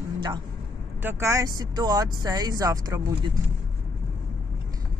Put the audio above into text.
Да, такая ситуация и завтра будет.